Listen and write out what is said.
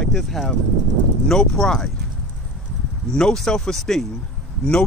Like this have no pride, no self-esteem, no